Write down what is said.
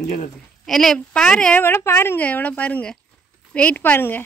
இல்லை பாரு, எவ்வளோ பாருங்க, எவ்வளோ பாருங்க, வெயிட் பாருங்க.